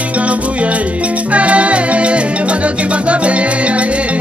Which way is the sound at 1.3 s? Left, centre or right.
Right.